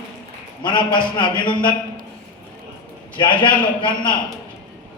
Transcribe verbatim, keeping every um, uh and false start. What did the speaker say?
मनापासून अभिनंदन. ज्या ज्या लोकांना.